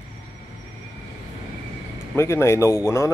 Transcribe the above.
Mấy cái này nù của nó.